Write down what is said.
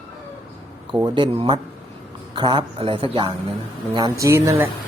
Golden Mud Craft อะไรสักอย่างนึงงานจีนนั่นแหละ